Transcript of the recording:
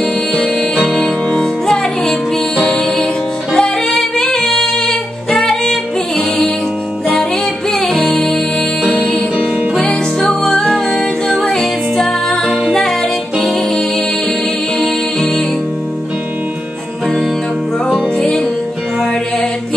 Let it be, let it be, let it be, let it be. Whisper words of wisdom, let it be. And when the broken hearted